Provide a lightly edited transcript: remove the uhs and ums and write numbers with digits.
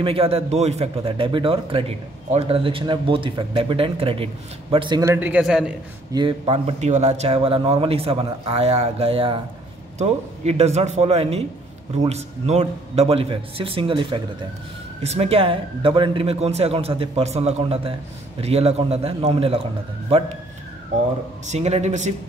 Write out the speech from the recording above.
में क्या होता है, दो इफेक्ट होता है, डेबिट और credit. All transaction है both effect, debit and credit. But single entry कैसा है, ये पान पट्टी वाला, चाय वाला, नॉर्मल हिसाब बना, आया गया, तो it does not follow any rules, no double effect, सिर्फ सिंगल इफेक्ट रहता है। इसमें क्या है, डबल एंट्री में कौन से अकाउंट्स आते हैं, पर्सनल अकाउंट आता है, रियल अकाउंट आता है, नॉमिनल अकाउंट आता है। बट और सिंगल एंट्री में सिर्फ